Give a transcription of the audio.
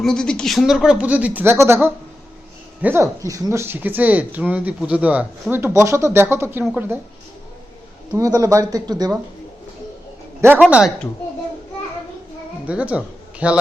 টুনু দিদি কি সুন্দর করে পুজো দিচ্ছে, দেখো দেখো, দেখেছো কি সুন্দর শিখেছে টুনু দিদি পুজো দেওয়া। তুমি একটু বসো তো, দেখো তো কিরম করে দেয়। তুমিও তাহলে বাড়িতে একটু দেবা, দেখো না একটু, দেখেছো খেলা।